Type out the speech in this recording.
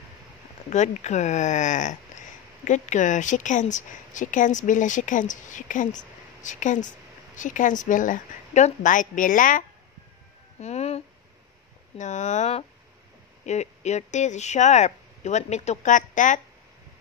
Good girl. Good girl. Shake hands. Shake hands, Bella. Shake hands. Shake hands. Shake hands. Shake hands, Bella. Don't bite, Bella. Hmm? No. Your teeth is sharp. You want me to cut that?